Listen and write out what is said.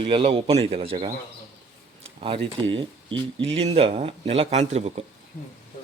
ಇಲ್ಲೆಲ್ಲ ಓಪನ್ ಐತಲ್ಲ ಜಾಗ, ಆ ರೀತಿ ಇಲ್ಲಿಂದ ನೆಲ ಕಾಣ್ತಿರ್ಬೇಕು.